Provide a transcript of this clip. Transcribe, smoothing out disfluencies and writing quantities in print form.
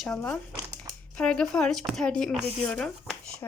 İnşallah. Paragrafı hariç biter diye ümit ediyorum. Şöyle.